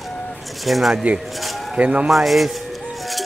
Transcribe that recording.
Que naye, que nomás es.